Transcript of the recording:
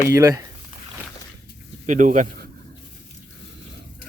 ปีเลย ไปดูกัน